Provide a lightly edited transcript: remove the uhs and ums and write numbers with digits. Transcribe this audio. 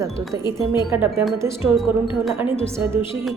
जातो. तर इथे मी एका डब्यामध्ये स्टोअर करून ठेवलं आणि दुसऱ्या दिवशी ही.